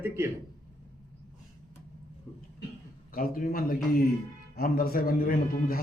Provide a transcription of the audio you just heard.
ते केलं. काल तुम्ही म्हणला की आमदार साहेबांनी रहिमतपूरमध्ये.